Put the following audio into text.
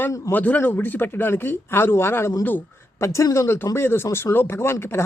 మధురను విడిచిపెట్టడానికి 6 వారాల ముందు 1895 సంవత్సరంలో భగవాన్కి 16